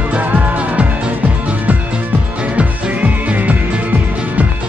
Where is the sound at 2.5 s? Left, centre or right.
Right.